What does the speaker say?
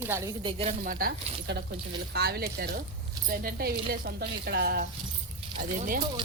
ఇది అడవికి దగ్గర అనమాట. ఇక్కడ కొంచెం వీళ్ళు కావిలెట్టారు. సో ఏంటంటే వీళ్ళే సొంతంగా ఇక్కడ అదేంటి.